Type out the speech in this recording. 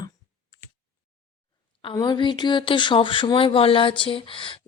আমার ভিডিওতে সব সময় বলা আছে।